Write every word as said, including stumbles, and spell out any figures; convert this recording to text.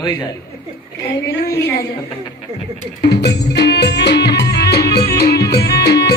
હોઈ જાજો. ખાઈ પીને ઊંઘી જાજો.